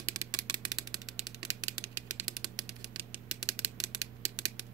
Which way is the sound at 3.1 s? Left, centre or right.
Centre.